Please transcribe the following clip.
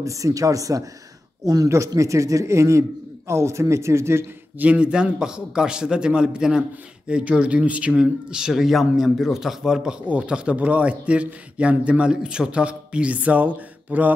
Bilsin ki, harasa 14 metrdir, eni 6 metrdir. Yenidən bax qarşıda deməli bir dənə gördüyünüz kimi işığı yanmayan bir otaq var. Bax o otaq da bura aiddir. Yəni deməli 3 otaq, bir zal. Bura.